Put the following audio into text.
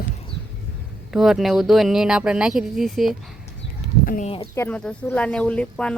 ઢોરને એવું દોઈને નીણ આપણે નાખી દીધી છે. અને અત્યારમાં તો ચૂલાને એવું લીપવાનું.